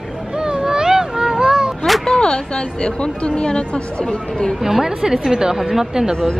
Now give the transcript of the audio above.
ハイタワー三世本当にやらかしてるっていう。いや、お前のせいで全ては始まってんだぞ。